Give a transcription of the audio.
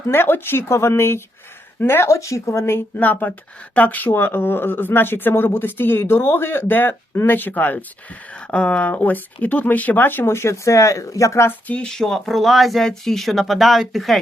Неочікуваний. Неочікуваний напад. Так що, значить, це може бути з тієї дороги, де не чекають. Ось. І тут ми ще бачимо, що це якраз ті, що пролазять, ті, що нападають тихенько.